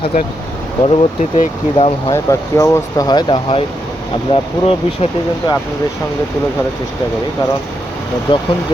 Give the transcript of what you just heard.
যাক পরবর্তীতে কী দাম হয় বা কী অবস্থা হয় না হয়, আমরা পুরো বিষয়টি কিন্তু আপনাদের সঙ্গে তুলে ধরার চেষ্টা করি, কারণ যখন।